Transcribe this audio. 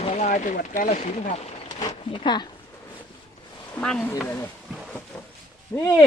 ลายจังหวัดกาฬสินธุ์ครับ นี่ค่ะ มัน นี่เลยนี่